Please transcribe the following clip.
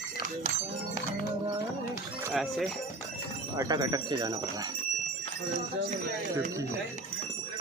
ऐसे अटक अटक के जाना पड़ रहा है।